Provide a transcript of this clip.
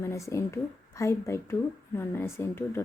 Minus N2, 5 by 2 N1 minus N2 dot.